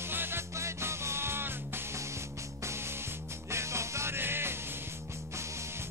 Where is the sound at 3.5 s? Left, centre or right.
Right.